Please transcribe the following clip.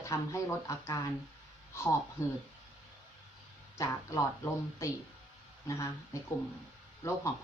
ทำให้ลดอาการหอบหืด จากหลอดลมตีบ นะคะในกลุ่มโรคหอบ